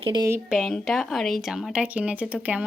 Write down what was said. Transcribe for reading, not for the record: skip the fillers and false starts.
এই প্যান্টটা আর এই জামাটা কিনেছে, তো কেমন।